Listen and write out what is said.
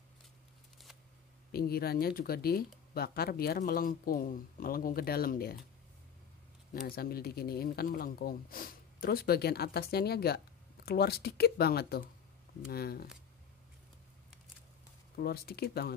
Pinggirannya juga dibakar biar melengkung, melengkung ke dalam dia. Nah, sambil diginiin kan melengkung. Terus bagian atasnya ini agak keluar sedikit banget tuh. Nah, keluar sedikit banget.